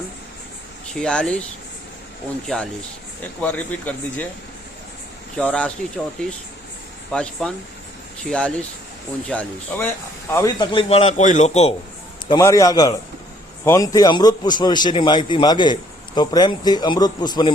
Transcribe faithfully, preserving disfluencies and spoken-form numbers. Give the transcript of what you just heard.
छियालीस उनचालीस। એક વાર રિપીટ કરી દીજીએ. चौरासी चौंतीस पचपन छियालीस उनचालीस। હવે આવી તકલીફવાળા કોઈ લોકો તમારી આગળ ફોનથી અમૃત પુષ્પ વિશેની માહિતી માગે તો પ્રેમથી અમૃત પુષ્પની.